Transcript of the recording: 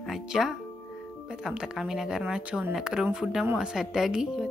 አጃ በጣም ጠቃሚ ነገር ናቸው። እነ ቅርንፉድ ደግሞ አሳዳጊ።